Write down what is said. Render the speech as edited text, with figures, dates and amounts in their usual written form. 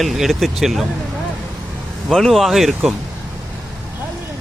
எடுத்துச் செல்லும். வலுவாக இருக்கும்.